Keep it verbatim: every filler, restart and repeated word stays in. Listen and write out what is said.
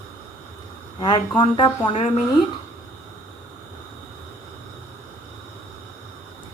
এক ঘন্টা পনেরো মিনিট।